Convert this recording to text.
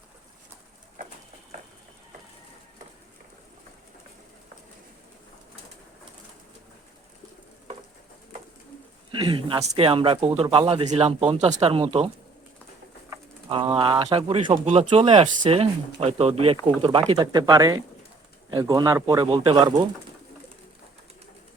আজকে আমরা কবুতর পাল্লা দিয়েছিলাম 50টার মতো। আশা করি সবগুলো চলে আসছে, হয়তো দুই এক কবুতর বাকি থাকতে পারে, গোনার পরে বলতে পারবো।